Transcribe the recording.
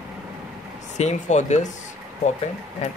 Same for this pop in and